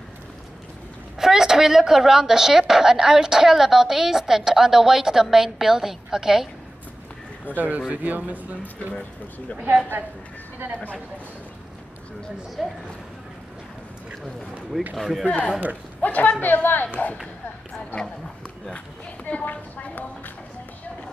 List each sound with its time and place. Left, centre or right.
1.2 s a woman's voice: centre
7.5 s speech: right
9.6 s speech: right
12.6 s speech: centre
15.0 s speech: centre
15.2 s speech: left
19.4 s speech: left